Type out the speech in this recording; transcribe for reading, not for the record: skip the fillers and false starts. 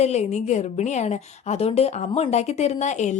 അല്ലേ, നീ ഗർഭിണിയാണ്, അതുകൊണ്ട് അമ്മ ഉണ്ടാക്കി തരുന്ന.